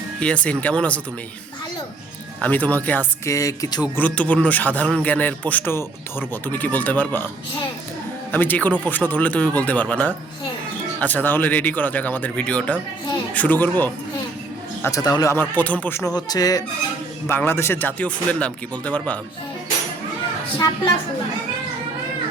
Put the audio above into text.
ইয়াসিন, কেমন আছো তুমি? ভালো। আমি তোমাকে আজকে কিছু গুরুত্বপূর্ণ সাধারণ জ্ঞানের প্রশ্ন ধরবো, তুমি কি বলতে পারবা? হ্যাঁ। আমি যে কোনো প্রশ্ন ধরলে তুমি বলতে পারবা না? হ্যাঁ। আচ্ছা, তাহলে রেডি করা যাক আমাদের ভিডিওটা। হ্যাঁ। শুরু করব? হ্যাঁ। আচ্ছা, তাহলে আমার প্রথম প্রশ্ন হচ্ছে, বাংলাদেশের জাতীয় ফুলের নাম কি বলতে পারবা? হ্যাঁ, শাপলা ফুল।